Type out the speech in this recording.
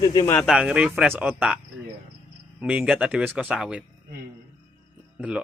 Cuci mata, refresh otak. Iya. Minggat ade wis saka sawit. Delok.